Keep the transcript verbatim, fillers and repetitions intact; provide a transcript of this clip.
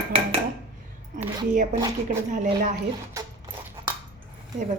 फळाचा आणि बिया पण एकीकडे झालेल्या आहेत. हे बघा.